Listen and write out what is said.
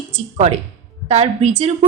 চিকচিক করে। তার ব্রিজের উপর।